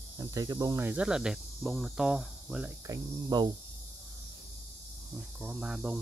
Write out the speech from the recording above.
Em thấy cái bông này rất là đẹp, bông nó to với lại cánh bầu. Có ba bông.